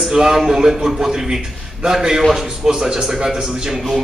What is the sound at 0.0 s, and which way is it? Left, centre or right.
A man's voice, centre.